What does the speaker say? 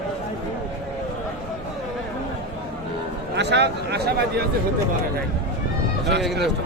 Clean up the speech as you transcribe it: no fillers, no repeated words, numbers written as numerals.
আশাবাদী আছে, হতে পারে নাই। কিন্তু।